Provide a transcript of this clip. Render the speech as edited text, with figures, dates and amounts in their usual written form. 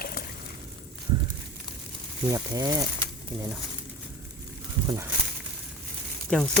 เงียบแท้ เป็นไงเนาะ พุ่นน่ะ จังส